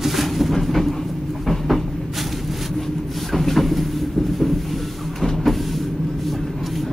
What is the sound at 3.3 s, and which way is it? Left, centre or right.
Vehicle, centre.